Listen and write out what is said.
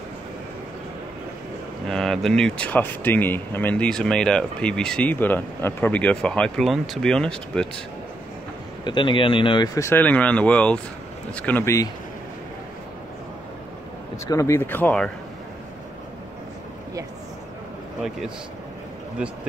The new tough dinghy. I mean, these are made out of PVC, but I'd probably go for Hypalon, to be honest. But then again, you know, if we're sailing around the world, it's gonna be the car. Yes. Like, it's the